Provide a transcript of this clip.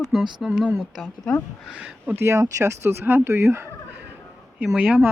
Ну, в основному так, да? От я часто згадую, і моя мама.